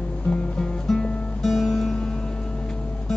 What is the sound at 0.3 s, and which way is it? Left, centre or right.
Music, centre.